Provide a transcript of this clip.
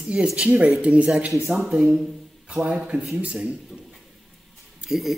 ESG rating is actually something quite confusing.